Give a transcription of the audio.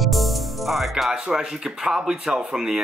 Alright guys, so as you could probably tell from the